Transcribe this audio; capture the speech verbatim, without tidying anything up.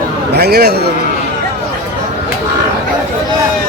ভাঙে বেচা যাবে।